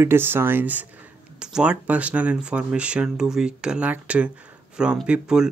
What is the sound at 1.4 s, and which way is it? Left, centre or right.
Speech, right.